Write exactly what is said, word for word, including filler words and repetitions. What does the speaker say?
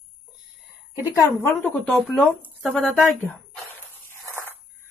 Και τι κάνουμε, βάλουμε το κοτόπουλο στα πατατάκια.